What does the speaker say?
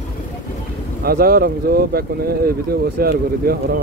Aja gorong jo bekkune ei video bo share guri diyo parapang.